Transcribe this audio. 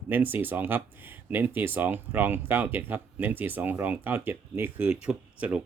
เน้น 42 ครับ เน้น 42 รอง 97 ครับ เน้น 42 รอง 97 นี่คือชุดสรุป